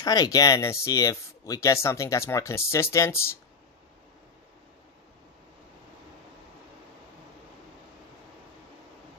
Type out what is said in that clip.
Try it again and see if we get something that's more consistent.